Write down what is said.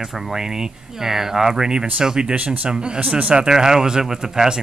From Lainey and Aubrey, and even Sophie dishing some assists out there. How was it with the passing?